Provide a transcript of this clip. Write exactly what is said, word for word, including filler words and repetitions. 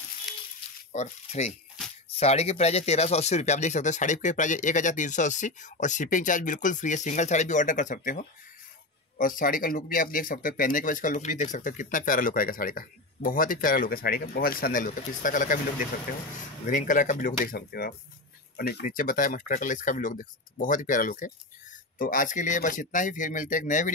और थ्री। साड़ी की प्राइस है तेरह सौ अस्सी रुपये। आप देख सकते हो साड़ी की प्राइस है एक हज़ार तीन सौ अस्सी और शिपिंग चार्ज बिल्कुल फ्री है। सिंगल साड़ी भी ऑर्डर कर सकते हो। और साड़ी का लुक भी आप देख सकते हो, पहनने के बाद इसका लुक भी देख सकते हो, कितना प्यारा लुक आएगा साड़ी का, बहुत ही प्यारा लुक है साड़ी का, बहुत ही शानदार लुक है। पिस्ता कलर का भी लुक देख सकते हो, ग्रीन कलर का भी लुक देख सकते हो आप, और नीचे बताया मस्टर्ड कलर, इसका भी लुक देख सकते हो, बहुत ही प्यारा लुक है। तो आज के लिए बस इतना ही, फिर मिलते हैं एक नए वीडियो।